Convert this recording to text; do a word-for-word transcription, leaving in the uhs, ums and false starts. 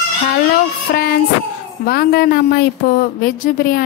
Hello friends, வாங்க நம்ம இப்போது வெஜ் பிரியாணி.